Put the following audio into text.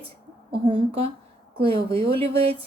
гумка, клейовий олівець.